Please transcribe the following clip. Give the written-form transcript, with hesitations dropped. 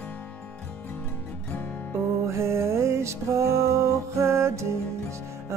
O Herr, ich brauche dich.